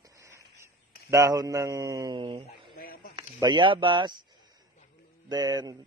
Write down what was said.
Dahon ng bayabas, then.